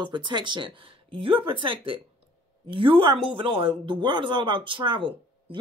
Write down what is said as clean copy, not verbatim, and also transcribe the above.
Of protection. You're protected. You are moving on. The world is all about travel.